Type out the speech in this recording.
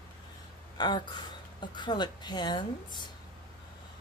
Our acrylic pens.